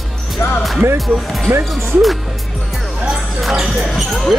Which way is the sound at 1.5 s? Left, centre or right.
Right.